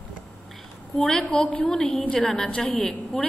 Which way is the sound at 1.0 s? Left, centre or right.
Centre.